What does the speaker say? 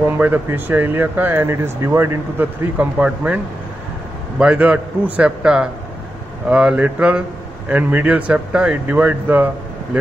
Formed by the fascia iliaca, and it is divided into the three compartments by the two septa, lateral and medial septa. It divides the